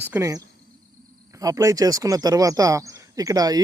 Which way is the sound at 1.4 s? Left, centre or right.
Right.